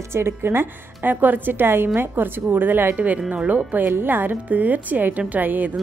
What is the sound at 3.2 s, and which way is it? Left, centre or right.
Speech, right.